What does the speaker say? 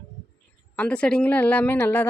அந்த செடிங்களும் எல்லாமே நல்லா தான்.